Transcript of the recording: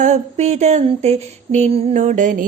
ಹಬ್ಬಿದಂತೆ ನಿನ್ನೊಡನೆ.